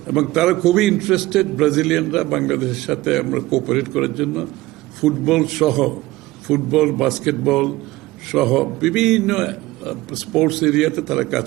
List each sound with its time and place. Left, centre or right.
0.1 s a man's voice: centre